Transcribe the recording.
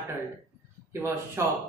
He was shocked.